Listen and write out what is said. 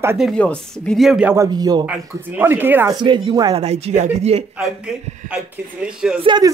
Delius, bilie bịa gwa m ihe ọ. Ọ dị ka ị na-asụrụ enyi gị nwaanyị na Naịjirịa, bilie. Say this.